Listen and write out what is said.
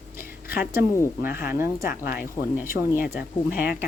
คัดจมูกนะคะ เนื่องจากหลายคนเนี่ยช่วงนี้อาจจะภูมิแพ้อากาศ